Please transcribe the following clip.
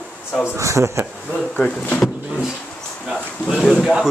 Thousand. Good. Good.